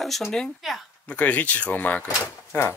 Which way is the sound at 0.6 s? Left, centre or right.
Centre.